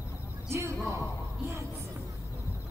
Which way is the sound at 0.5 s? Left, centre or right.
Right.